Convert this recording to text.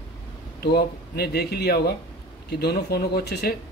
तो आपने देख ही लिया होगा कि दोनों फ़ोनों को अच्छे से।